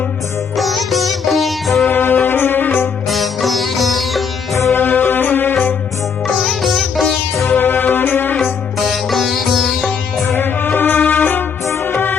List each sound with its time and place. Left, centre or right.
0.5 s sitar: centre
1.9 s music: left
3.1 s sitar: centre
4.7 s music: left
6.2 s sitar: centre
7.4 s music: left
8.8 s sitar: centre
10.2 s music: left